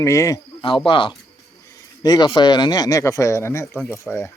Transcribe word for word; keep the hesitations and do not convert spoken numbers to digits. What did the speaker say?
มี เอาเปล่า นี่กาแฟนะเนี่ยเนี่ยกาแฟนะเนี่ยต้นกาแฟ